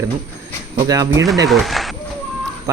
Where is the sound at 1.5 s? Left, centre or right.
Centre.